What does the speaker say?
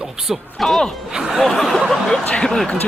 없어. 제발 근처.